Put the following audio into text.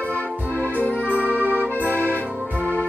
(no speech)